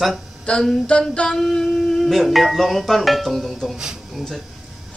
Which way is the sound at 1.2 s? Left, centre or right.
Centre.